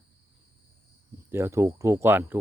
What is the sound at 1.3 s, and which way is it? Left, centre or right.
Speech, centre.